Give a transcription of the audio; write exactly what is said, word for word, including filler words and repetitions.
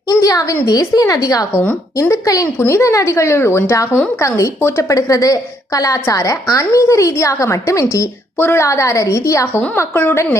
இந்தியாவின் தேசிய நதியாகவும் இந்துக்களின் புனித நதிகளுள் ஒன்றாகவும் கங்கை போற்றப்படுகிறது. கலாச்சார, ஆன்மீக ரீதியாக மட்டுமின்றி பொருளாதார ரீதியாகவும் மக்களுடன்.